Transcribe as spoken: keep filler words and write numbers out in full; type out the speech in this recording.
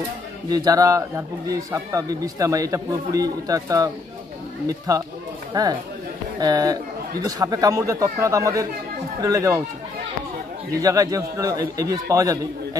যে যারা ঝাড়ফুঁক দিয়ে সাপটা বিষ নামায়, এটা পুরোপুরি এটা একটা মিথ্যা। হ্যাঁ, যদি সাপে কামড় দেয় তৎক্ষণাৎ আমাদের হসপিটালে যাওয়া উচিত, যে জায়গায় যে হসপিটালে এভিএস পাওয়া যাবে।